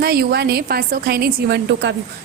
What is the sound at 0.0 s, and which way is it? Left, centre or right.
A woman's voice, right.